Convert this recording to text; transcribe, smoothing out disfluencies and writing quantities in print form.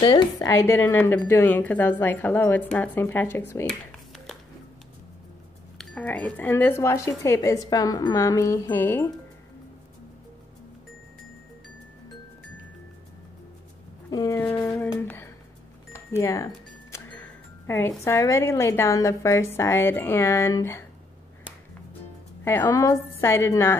This, I didn't end up doing it because I was like, hello, it's not St. Patrick's Week. All right, and this washi tape is from Mommy Hey. And yeah. All right, so I already laid down the first side, and I almost decided not